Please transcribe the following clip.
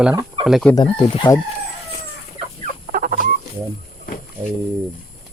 Wala na? Wala kwenta na? 25? Ayan. Ay.